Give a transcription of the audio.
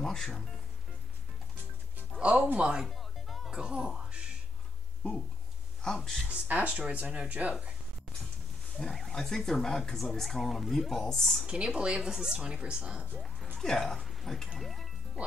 Mushroom. Oh my gosh. Ooh. Ouch. Asteroids are no joke. Yeah, I think they're mad because I was calling them meatballs. Can you believe this is 20%? Yeah, I can.